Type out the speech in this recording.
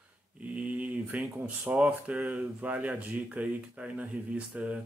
E vem com software, vale a dica aí que está aí na revista.